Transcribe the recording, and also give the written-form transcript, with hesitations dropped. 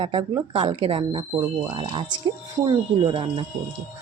ডাঁটাগুলো কালকে রান্না করব, আর আজকে ফুলগুলো রান্না করব।